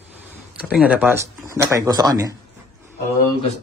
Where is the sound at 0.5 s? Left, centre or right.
Centre.